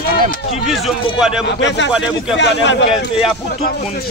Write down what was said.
Ki vizyon m pou Kwadèboukè, pou Kwadèboukè, Kwadèboukè l te a pou tout moun.